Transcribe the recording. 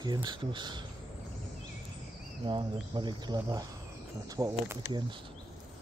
Against us. No, they're very clever. That's what we're up against.